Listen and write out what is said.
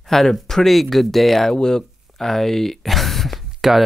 Had a pretty good day at work. I got